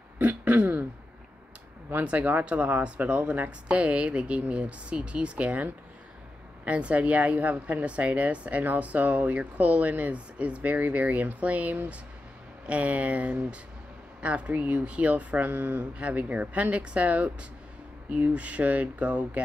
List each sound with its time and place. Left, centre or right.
0.2 s throat clearing: right
2.0 s a woman's voice: centre